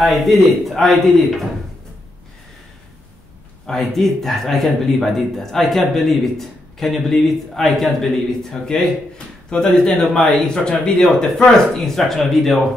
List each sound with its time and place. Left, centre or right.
0.0 s speech: centre
3.6 s speech: centre